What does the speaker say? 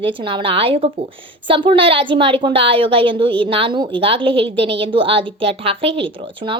ಚುನಾವಣಾ ಆಯೋಗವು ಸಂಪೂರ್ಣ ರಾಜಿ ಮಾಡಿಕೊಂಡ ಆಯೋಗ ಎಂದು ನಾನು ಈಗಾಗಲೇ ಹೇಳಿದ್ದೇನೆ ಎಂದು ಆದಿತ್ಯ ಠಾಕ್ರೆ ಹೇಳಿದರು. ಚುನಾವಣಾ.